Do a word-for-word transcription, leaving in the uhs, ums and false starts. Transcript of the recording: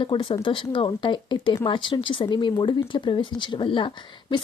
కూడా సంతోషంగా ఉంటాయి. అయితే మార్చి నుంచి శని మీ మూడు ఇంట్లో ప్రవేశించడం వల్ల మీ